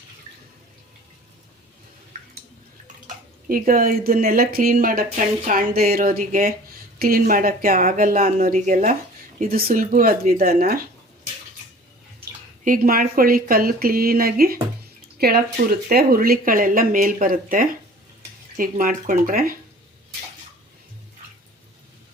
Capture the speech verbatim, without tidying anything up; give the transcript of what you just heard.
ಈಗ ಇದನ್ನೆಲ್ಲ ಕ್ಲೀನ್ ಮಾಡೋಕ್ಕೆ ಕಣ್ಣು ಕಾಣದೇ ಇರೋರಿಗೆ, ಕ್ಲೀನ್ ಮಾಡೋಕ್ಕೆ ಆಗಲ್ಲ ಅನ್ನೋರಿಗೆಲ್ಲ ಇದು ಸುಲಭವಾದ ವಿಧಾನ. ಹೀಗೆ ಮಾಡ್ಕೊಳ್ಳಿ, ಕಲ್ಲು ಕ್ಲೀನಾಗಿ ಕೆಳಗೆ ಕೂರುತ್ತೆ, ಹುರುಳಿಕಾಳೆಲ್ಲ ಮೇಲೆ ಬರುತ್ತೆ ಹೀಗೆ ಮಾಡಿಕೊಂಡ್ರೆ.